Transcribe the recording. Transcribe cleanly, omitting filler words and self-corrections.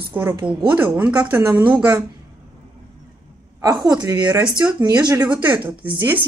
Скоро полгода, он как-то намного охотливее растет, нежели вот этот. Здесь